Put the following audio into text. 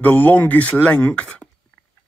The longest length.